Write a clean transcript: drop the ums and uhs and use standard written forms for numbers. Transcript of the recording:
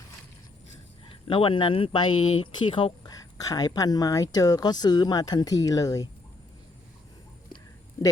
แล้ววันนั้นไปที่เขาขายพันไม้เจอก็ซื้อมาทันทีเลย